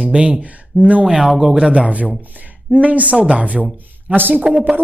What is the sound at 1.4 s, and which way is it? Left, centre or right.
Speech, centre.